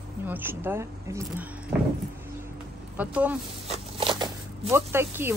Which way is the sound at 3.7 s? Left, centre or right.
Centre.